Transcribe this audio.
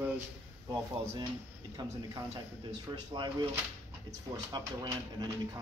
Ball falls in, it comes into contact with this first flywheel, it's forced up the ramp and then into